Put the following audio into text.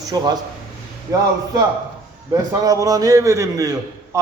Çok az. Ya usta ben sana buna niye vereyim diyor.